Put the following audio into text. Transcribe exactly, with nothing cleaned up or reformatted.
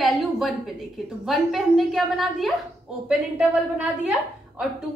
Value one पे देखिए, तो वन पे हमने क्या बना दिया, ओपन इंटरवल बना दिया, और टू।